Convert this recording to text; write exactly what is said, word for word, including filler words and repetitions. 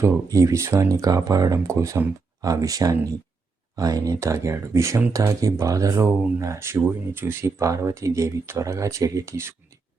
So ఈ విశ్వాన్ని కాపాడడం కోసం ఆ విషాన్ని ఆయనే తాగాడు. విషం తాగి బాధలో ఉన్న శివుడిని చూసి పార్వతీదేవి త్వరగా చర్య తీసుకుంది.